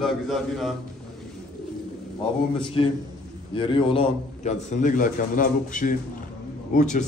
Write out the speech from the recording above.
Güzel yine. Bu miskin yeri olan kesinlikle kendine bu kuşu uçursun.